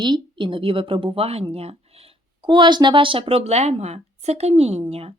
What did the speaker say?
І нові випробування. Кожна ваша проблема – це каміння.